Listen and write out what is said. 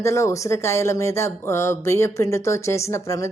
ఉసిరికాయల మీద బియ్య పిండితో చేసిన ప్రమిద.